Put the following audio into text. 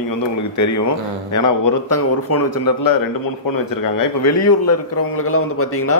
வந்து உங்களுக்கு தெரியும். ஏன்னா ஒருத்தங்க ஒரு ஃபோன் வச்சிருந்த இடத்துல 2-3 ஃபோன் வச்சிருக்காங்க. இப்போ வெளியூர்ல இருக்கிறவங்களுக்கெல்லாம் வந்து பாத்தீங்கன்னா.